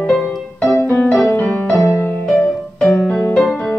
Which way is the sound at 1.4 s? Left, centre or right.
Left.